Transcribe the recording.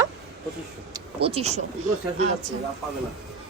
2500। 2500। এগুলো শেষ হয়ে যাচ্ছে, আর পাবে না।